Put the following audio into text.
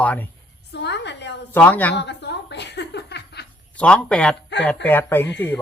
นี่ สองอันแล้ว สองหยัง ก็ 28 28 88 ไปจังซี่